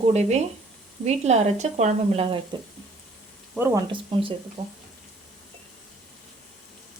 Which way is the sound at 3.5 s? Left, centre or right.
Centre.